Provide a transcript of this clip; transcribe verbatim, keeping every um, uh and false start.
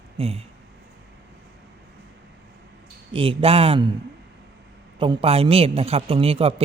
นี่ อีกด้าน ตรงปลายมีดนะครับ ตรงนี้ก็เป็น